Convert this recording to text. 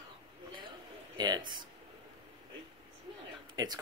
It's